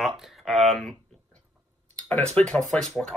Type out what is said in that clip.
that. And then speaking of Facebook,